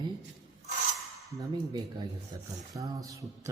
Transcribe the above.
ನಮಗೆ ಬೇಕಾಗಿರ್ತಕ್ಕಂಥ ಸೂತ್ರ.